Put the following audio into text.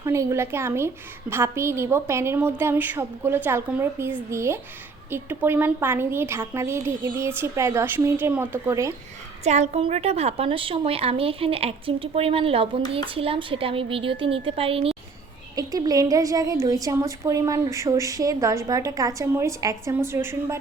এখন এগুলোকে আমি ভাপিয়ে দিব। প্যানের মধ্যে আমি সবগুলো চাল কুমড়োর পিস দিয়ে একটু পরিমাণ পানি দিয়ে ঢাকনা দিয়ে ঢেকে দিয়েছি প্রায় 10 মিনিটের মতো করে। চাল কুমড়োটা ভাপানোর সময় আমি এখানে 1 চিমটি পরিমাণ লবণ দিয়েছিলাম, সেটা আমি ভিডিওতে নিতে পারিনি। একটি ব্লেন্ডার জায়গায় 2 চামচ পরিমাণ সর্ষে, 10-12টা কাঁচামরিচ, 1 চামচ রসুন বাটা।